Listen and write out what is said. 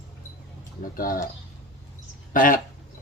แล้วก็ 8